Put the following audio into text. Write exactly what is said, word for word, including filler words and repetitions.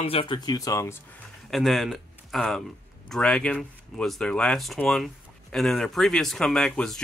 After cute songs. And then um, Dragon was their last one. And then their previous comeback was